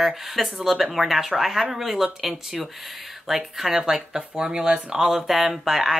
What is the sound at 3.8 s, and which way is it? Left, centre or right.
Speech, right.